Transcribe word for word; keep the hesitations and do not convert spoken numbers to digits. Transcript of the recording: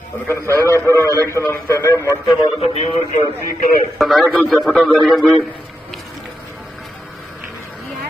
అందుకని సైదాపురం ఎలక్షన్ అంటేనే మొట్టమొదట మీ ఊరికి వచ్చి ఇక్కడ నాయకులు చెప్పడం జరిగింది.